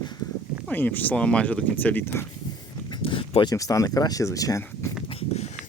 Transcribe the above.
Ну, іншими словами, майже до кінця літа. Потім стане краще, звичайно.